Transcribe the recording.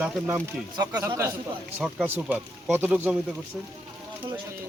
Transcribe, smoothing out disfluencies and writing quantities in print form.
জাতের নাম কি? ছক্কা সুপার। কতটুকু জমিতে করছেন?